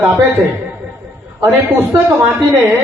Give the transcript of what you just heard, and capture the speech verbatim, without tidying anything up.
આપે છે અને પુસ્તક વાંચીને.